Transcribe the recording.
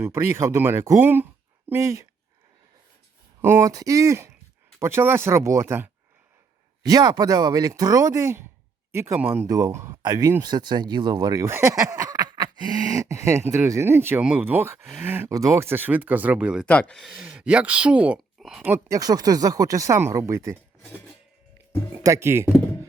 Приїхав до мене кум мій. От, і почалась робота. Я подавав електроди і командував, а він все це діло варив. Друзі, ну нічого, ми вдвох це швидко зробили. Так, якщо хтось захоче сам робити такі.